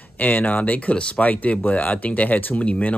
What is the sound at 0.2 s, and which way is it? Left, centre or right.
Speech, left.